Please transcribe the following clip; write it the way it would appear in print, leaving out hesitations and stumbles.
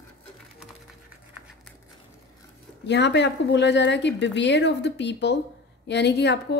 यहाँ पे आपको बोला जा रहा है कि beware of the people, यानी कि आपको